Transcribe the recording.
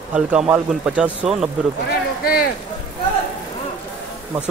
हल्का माल गुण 50 190 रुपये।